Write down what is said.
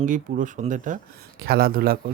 পুরো সন্ধ্যেটা খেলাধুলা করে।